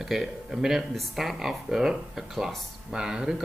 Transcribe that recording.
Okay មាន the start of the clause បាទឬ។